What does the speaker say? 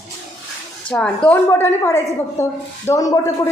छान. दोन बोटाने पाडायचे फक्त. दोन बोटं कुठे?